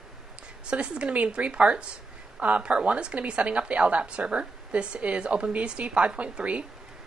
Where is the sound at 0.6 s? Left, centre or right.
Right.